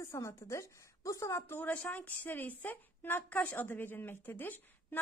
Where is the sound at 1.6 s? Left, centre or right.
Centre.